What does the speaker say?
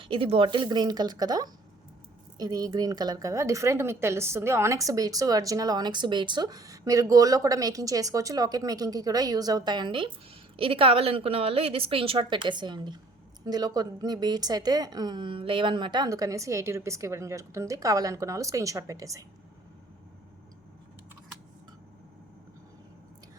ఇది bottle green colour కదా, ఇది గ్రీన్ కలర్ కదా, డిఫరెంట్ మీకు తెలుస్తుంది. Onyx beads, original onyx beads. మీరు గోల్డ్లో కూడా మేకింగ్ చేసుకోవచ్చు, లాకెట్ మేకింగ్కి కూడా యూజ్ అవుతాయండి. ఇది కావాలనుకున్న వాళ్ళు ఇది స్క్రీన్ షాట్ పెట్టేసేయండి. ఇందులో కొన్ని బీడ్స్ అయితే లేవన్నమాట, అందుకనేసి 80 రూపీస్కి ఇవ్వడం జరుగుతుంది. కావాలనుకున్న వాళ్ళు స్క్రీన్ షాట్ పెట్టేసేయండి.